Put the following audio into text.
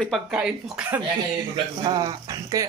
May pagkain po kami. Kaya ngayon, i-vlog ko. Kaya.